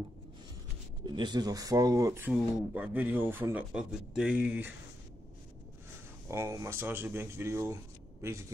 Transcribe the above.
This is a follow-up to my video from the other day. My Sasha Banks video. Basically,